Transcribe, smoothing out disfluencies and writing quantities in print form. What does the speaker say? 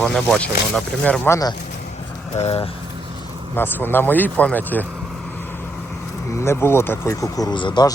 Не бачив. Ну, наприклад, в мене на моїй пам'яті не було такої кукурузи. Даже